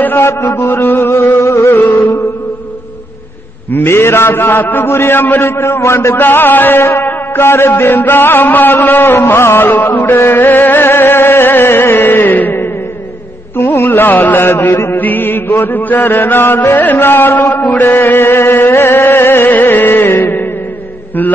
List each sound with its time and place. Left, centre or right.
0.4 s music: left
0.9 s music: left
1.4 s music: left
1.7 s music: left
3.7 s music: left
4.8 s music: left
6.1 s music: left
9.7 s music: left
13.6 s music: left
13.8 s chant: left
14.4 s music: left
15.0 s chant: left
18.5 s music: left